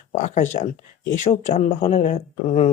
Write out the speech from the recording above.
ও আকাশযান। এসব যানবাহনের।